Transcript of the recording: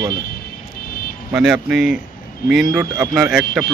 বলে। মানে আপনি মেন রোড আপনার একটা।